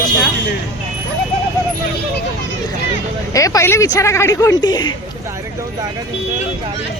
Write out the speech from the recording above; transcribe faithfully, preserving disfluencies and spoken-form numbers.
ए, पहिले विचारा गाडी कोणती आहे. डायरेक्ट जाऊन जागा. गाडी.